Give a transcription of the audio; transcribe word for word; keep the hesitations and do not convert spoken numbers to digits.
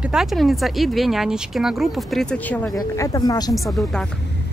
Воспитательница и две нянечки на группу в тридцать человек. Это в нашем саду так.